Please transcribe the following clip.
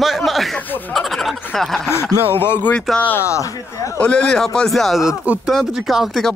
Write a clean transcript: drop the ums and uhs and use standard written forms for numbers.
Mas... Não, o bagulho tá... Olha ali, rapaziada, o tanto de carro que tem.